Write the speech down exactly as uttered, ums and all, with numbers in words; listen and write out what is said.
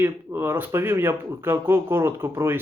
Розповім я коротко про.